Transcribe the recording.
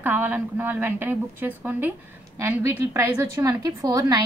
కావాలనుకున్న వాళ్ళు వెంటనే బుక్ చేసుకోండి. అండ్ వీటి ప్రైస్ వచ్చి మనకి 499.